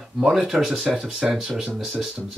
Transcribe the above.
Monitor is a set of sensors in the system's